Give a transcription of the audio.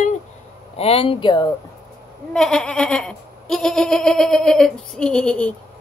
And goat. Meh. Ipsy.